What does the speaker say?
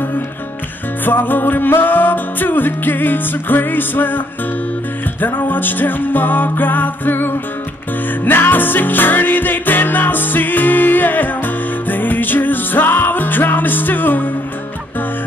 Followed him up to the gates of Graceland. Then I watched him walk right through. Now security, they did not see him. They just hovered round his tomb.